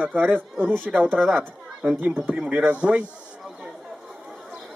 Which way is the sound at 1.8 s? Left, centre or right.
Right.